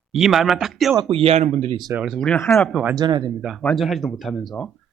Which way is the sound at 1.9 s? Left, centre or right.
Right.